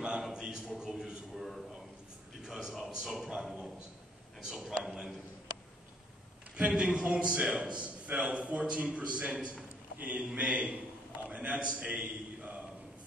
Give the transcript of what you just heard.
Amount of these foreclosures were because of subprime loans and subprime lending. Pending home sales fell 14% in May, and that's a